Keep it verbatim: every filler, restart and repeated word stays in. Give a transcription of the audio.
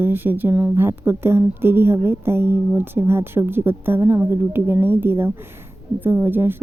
সেজন্য ভাত করতে এখন দেরি হবে, তাই বলছে ভাত সবজি করতে হবে না, আমাকে রুটি বানিয়ে দিয়ে দাও। তো ওই জন্য।